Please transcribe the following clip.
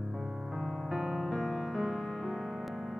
(no speech)